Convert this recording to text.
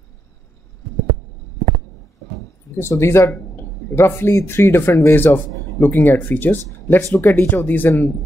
Okay, so these are roughly three different ways of looking at features. Let's look at each of these in